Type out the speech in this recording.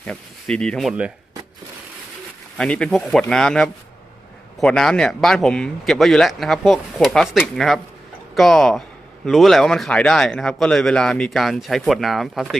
ครับซีดีทั้งหมดเลย อันนี้เป็นพวกขวดน้ำนะครับ ขวดน้ำเนี่ยบ้านผมเก็บไว้อยู่แล้วนะครับ พวกขวดพลาสติกนะครับ ก็รู้แหละว่ามันขายได้นะครับ ก็เลยเวลามีการใช้ขวดน้ำพลาสติก